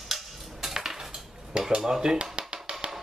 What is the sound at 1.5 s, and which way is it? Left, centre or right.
Dishes, right.